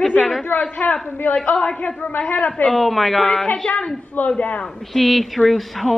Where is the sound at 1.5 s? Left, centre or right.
Left.